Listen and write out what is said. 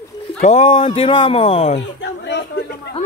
Continuamos.